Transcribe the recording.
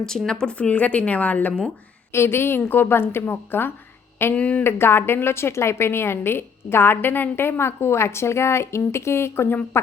చిన్నప్పుడు ఫుల్గా తినేవాళ్ళము. ఇది ఇంకో బంతి మొక్క. అండ్ గార్డెన్లో చెట్లు అయిపోయినాయి అండి. గార్డెన్ అంటే మాకు యాక్చువల్గా ఇంటికి కొంచెం.